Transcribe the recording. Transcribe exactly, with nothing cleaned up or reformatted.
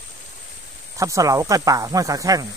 ทับเสลาไก่ป่าห้วยขาแข้ง